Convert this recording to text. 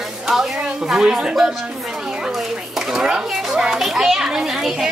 But who is that? Dora?